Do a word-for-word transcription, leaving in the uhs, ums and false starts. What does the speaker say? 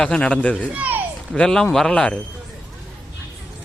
நடந்தது. இதெல்லாம் வரலாறு.